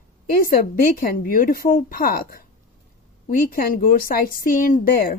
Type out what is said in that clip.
It's a big and beautiful park. We can go sightseeing there.